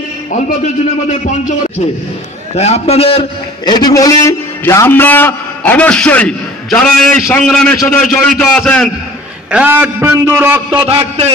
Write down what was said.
অল্প কিছুদিনের মধ্যে পঞ্চগড়। তাই আপনাদের এটুকু বলি যে আমরা অবশ্যই যারা এই সংগ্রামের সাথে জড়িত আছেন, এক বিন্দু রক্ত থাকতে।